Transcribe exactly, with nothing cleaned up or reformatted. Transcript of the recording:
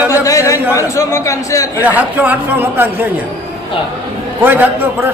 બધાય થઈને પાંચસો મકાન છે. એટલે સાતસો આઠસો મકાન છે અહીંયા. કોઈ જાતનો પ્રશ્ન.